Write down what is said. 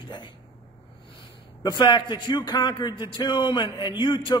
Day. The fact that you conquered the tomb and you took